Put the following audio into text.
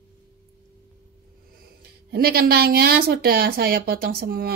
Ini kentangnya sudah saya potong semua.